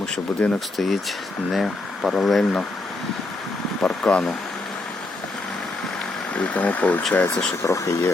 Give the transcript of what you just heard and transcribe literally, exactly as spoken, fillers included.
Що будинок стоїть не паралельно паркану. І тому виходить, що трохи є.